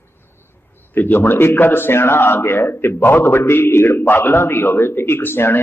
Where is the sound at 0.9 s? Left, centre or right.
Left.